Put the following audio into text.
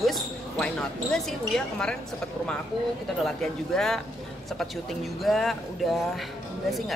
Why not? Enggak sih, Uya kemarin sempat ke rumah aku, kita udah latihan juga, sempat syuting juga, udah enggak sih, nggak.